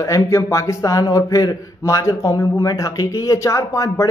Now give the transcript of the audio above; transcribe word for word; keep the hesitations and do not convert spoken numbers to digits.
M Q M Pakistan और फिर महाजर कौमी मूवमेंट हकीकी, ये चार पांच बड़े।